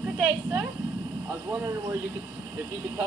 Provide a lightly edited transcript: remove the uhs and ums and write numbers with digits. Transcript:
Good day, sir. I was wondering if you could tell.